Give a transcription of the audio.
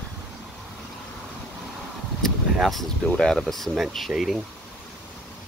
The house is built out of a cement sheeting.